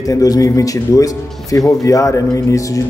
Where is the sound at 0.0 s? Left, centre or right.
Left.